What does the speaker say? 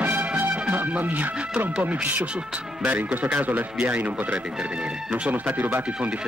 Mamma mia, tra un po' mi piscio sotto. Beh, in questo caso l'FBI non potrebbe intervenire. Non sono stati rubati fondi federali.